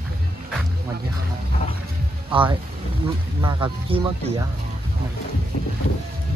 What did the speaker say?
สวัสดีครับ อ๋อ มากับพี่เมื่อกี้อะ